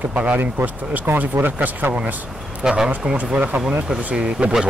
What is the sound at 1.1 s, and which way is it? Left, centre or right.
Speech, right.